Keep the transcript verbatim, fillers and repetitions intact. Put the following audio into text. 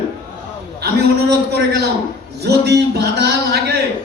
আমি অনুরোধ করে গেলাম, যদি বাধা লাগে।